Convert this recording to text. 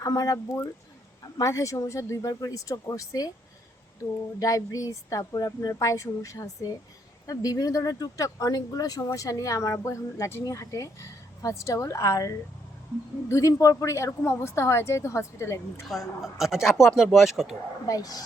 আমার আব্বুর মাথায় সমস্যা, দুইবার করে স্ট্রোক করছে, তো ডায়াবেটিস, তারপর আপনার পায়ের সমস্যা আছে, তা বিভিন্ন ধরনের টুকটাক অনেকগুলো সমস্যা নিয়ে আমার আব্বু এখন লাঠি নিয়ে হাঁটে first of all. আর দুদিন পর পরই এরকম অবস্থা হয়ে যায়, তো হসপিটালে অ্যাডমিট করানো হয়। আচ্ছা আপু, আপনার বয়স কত? 22।